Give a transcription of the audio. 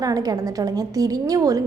കിടന്നിട്ടുള്ളത്. ഞാൻ തിരിഞ്ഞു പോലും.